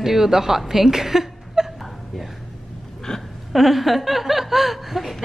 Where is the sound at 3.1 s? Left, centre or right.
Centre.